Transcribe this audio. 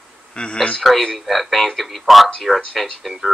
Mm-hmm. It's crazy that things can be brought to your attention through